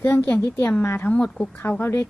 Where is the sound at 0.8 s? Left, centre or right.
Left.